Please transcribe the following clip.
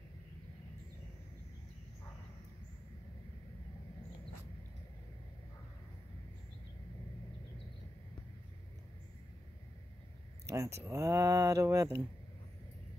That's a lot of webbing.